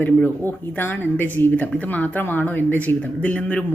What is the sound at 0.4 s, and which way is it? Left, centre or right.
Speech, left.